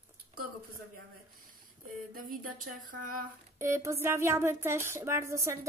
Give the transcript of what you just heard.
Kogo pozdrawiamy? Dawida Czecha. Pozdrawiamy też bardzo serdecznie.